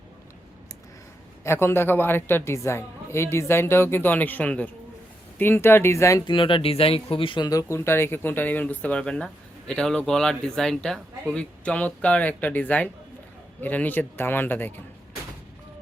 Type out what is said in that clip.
এখন দেখাবো আরেকটা ডিজাইন। এই ডিজাইনটাও কিন্তু অনেক সুন্দর। তিনটা ডিজাইন, তিনটা ডিজাইন খুবই সুন্দর। কোনটা রেখে কোনটা নেবেন বুঝতে পারবেন না। এটা হলো গলার ডিজাইনটা, খুবই চমৎকার একটা ডিজাইন। এটা নিচের দামানটা দেখেন।